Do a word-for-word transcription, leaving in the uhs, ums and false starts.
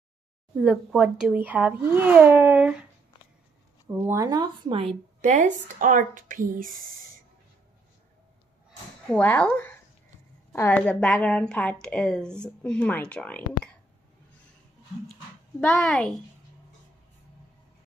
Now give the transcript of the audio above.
Look what do we have here. One of my best art piece. Well, uh, the background part is my drawing. Bye.